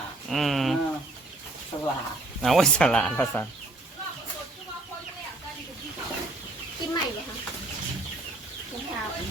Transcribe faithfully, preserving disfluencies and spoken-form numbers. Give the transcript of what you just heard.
อืม สลาด เอาไว้สลัดภาษา กินใหม่เหรอคะ รองเท้า